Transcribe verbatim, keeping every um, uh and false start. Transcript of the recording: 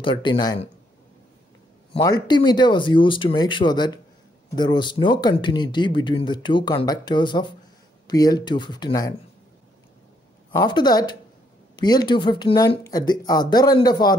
thirty-nine. Multimeter was used to make sure that there was no continuity between the two conductors of P L two fifty-nine. After that, P L two fifty-nine at the other end of R.